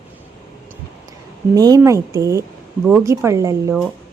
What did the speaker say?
మేమైతే భోగి పళ్ళల్లో.